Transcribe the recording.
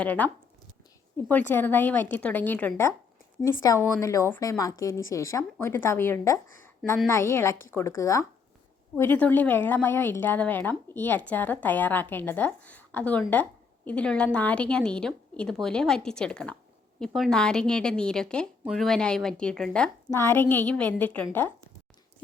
വരണം. ഇപ്പോൾ ചെറുതായി വറ്റി തുടങ്ങിയിട്ടുണ്ട്. ഇനി സ്റ്റൗ ഒന്ന് ലോ ഫ്ലെയിം ആക്കിയതിന് ശേഷം ഒരു തവിയുണ്ട് നന്നായി ഇളക്കി കൊടുക്കുക. ഒരു തുള്ളി വെള്ളമയോ ഇല്ലാതെ വേണം ഈ അച്ചാർ തയ്യാറാക്കേണ്ടത്. അതുകൊണ്ട് ഇതിലുള്ള നാരങ്ങ നീരും ഇതുപോലെ വറ്റിച്ചെടുക്കണം. ഇപ്പോൾ നാരങ്ങയുടെ നീരൊക്കെ മുഴുവനായി വറ്റിയിട്ടുണ്ട്. നാരങ്ങയും വെന്തിട്ടുണ്ട്.